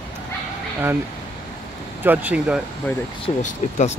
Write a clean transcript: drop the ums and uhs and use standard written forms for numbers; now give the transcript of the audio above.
And judging by the exhaust, it does